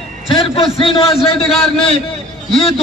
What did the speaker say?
చెరుకు శ్రీనివాస్ రెడ్డి గారిని ఈ.